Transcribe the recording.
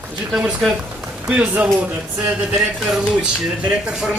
Житомирського пивзаводу, це директор Луч, директор.